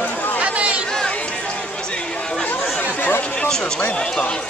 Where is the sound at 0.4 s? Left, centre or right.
Right.